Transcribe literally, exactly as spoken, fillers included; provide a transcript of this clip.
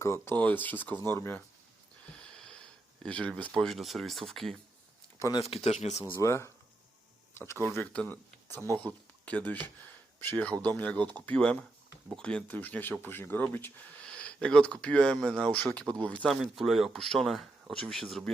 To jest wszystko w normie. Jeżeli by spojrzeć do serwisówki, panewki też nie są złe. Aczkolwiek ten samochód kiedyś przyjechał do mnie, ja go odkupiłem, bo klient już nie chciał później go robić. Ja go odkupiłem na uszczelki pod głowicami, tuleje opuszczone. Oczywiście zrobiłem.